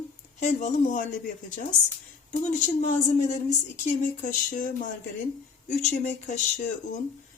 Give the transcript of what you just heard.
Helvalı muhallebi yapacağız. Bunun için malzemelerimiz 2 yemek kaşığı margarin, 3 yemek kaşığı un,